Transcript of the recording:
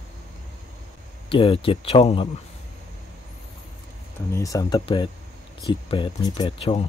7ช่องครับ ตัวนี้3/8-8มี8ช่อง